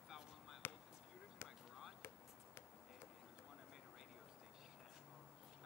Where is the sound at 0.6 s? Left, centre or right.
Left.